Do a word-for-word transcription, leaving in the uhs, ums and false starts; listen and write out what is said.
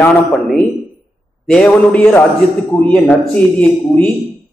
பிரயாணம் பண்ணி தேவனுடைய ராஜ்யத்துக்குரிய நற்செய்தியை கூறி.